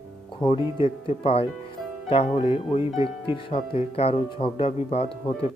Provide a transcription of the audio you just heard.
খড়ি দেখতে পায়, তাহলে ওই ব্যক্তির সাথে কারো ঝগড়া বিবাদ হতে।